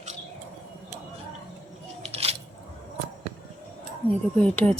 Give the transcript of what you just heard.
এই দেখো, এটা।